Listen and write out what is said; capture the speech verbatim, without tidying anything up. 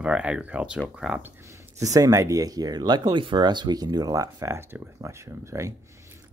Our agricultural crops. It's the same idea here. Luckily for us, we can do it a lot faster with mushrooms, right?